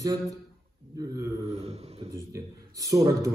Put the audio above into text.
Подожди, 42.